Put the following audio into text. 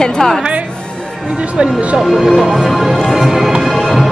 10 times. Right? We just went in the shop and we got.